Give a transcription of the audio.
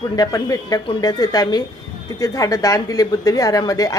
कुंड्या पण भेटल्या. कुंड्याचं इथं आम्ही तिथे झाडं दान दिले बुद्धविहारामध्ये.